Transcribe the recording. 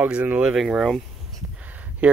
Dogs in the living room. Here.